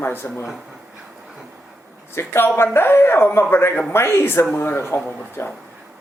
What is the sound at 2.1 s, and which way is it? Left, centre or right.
A man's voice, left.